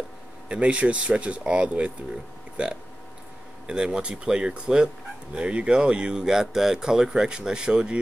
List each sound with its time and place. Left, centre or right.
0.5 s speech: right